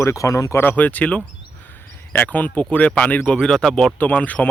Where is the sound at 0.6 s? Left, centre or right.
Left.